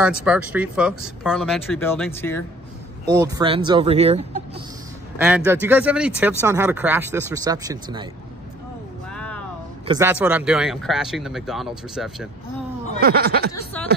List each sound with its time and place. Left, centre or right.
0.0 s speech: centre
3.1 s speech: centre
5.2 s speech: centre
9.1 s a sound: centre
9.8 s speech: centre
13.0 s speech: right
13.5 s speech: centre